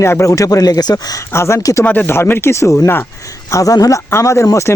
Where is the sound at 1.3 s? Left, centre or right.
Left.